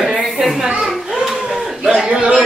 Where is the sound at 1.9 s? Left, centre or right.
Right.